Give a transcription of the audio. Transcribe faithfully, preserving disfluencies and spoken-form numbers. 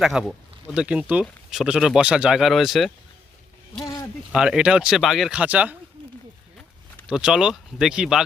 দেখাবো। মধ্যে কিন্তু ছোট ছোট বসার জায়গা রয়েছে। আর এটা হচ্ছে বাঘের খাঁচা। তো চলো দেখি বাঘ।